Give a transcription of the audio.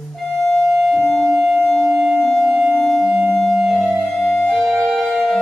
(no speech)